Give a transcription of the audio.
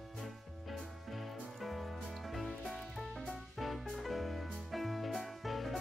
(no speech)